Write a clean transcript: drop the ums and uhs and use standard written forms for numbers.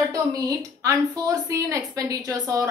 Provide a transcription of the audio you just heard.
To meet unforeseen expenditures or